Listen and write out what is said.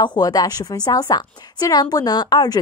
活得十分潇洒。既然不能二指。